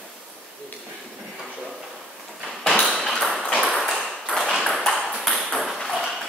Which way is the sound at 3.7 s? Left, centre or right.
Centre.